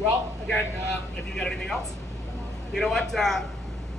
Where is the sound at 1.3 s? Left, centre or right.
Centre.